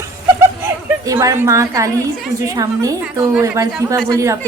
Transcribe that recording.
এবার মা কালী পুজো সামনে, তো এবার দীপাবলির।